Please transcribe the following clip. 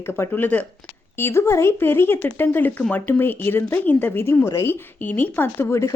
வைக்கப்பட்டுள்ளது. இதுவரை பெரிய திட்டங்களுக்கு மட்டுமே இருந்த இந்த விதிமுறை இனி 10 வீடுகள்.